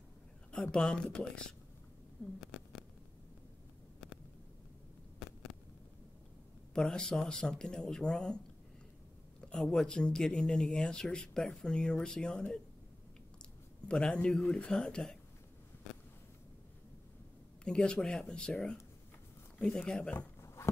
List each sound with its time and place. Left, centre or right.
0.5 s speech: centre
2.5 s a sound: centre
5.2 s hum: centre
6.7 s speech: centre
9.4 s speech: centre
13.8 s speech: centre
17.6 s speech: centre
20.1 s a sound: left